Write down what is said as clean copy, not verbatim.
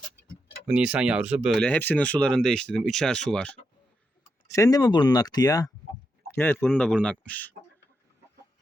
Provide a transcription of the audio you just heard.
Bu Nisan yavrusu böyle. Hepsinin sularını değiştirdim. Üçer su var. Senin de mi burnun aktı ya? Evet, bunun da burnu akmış.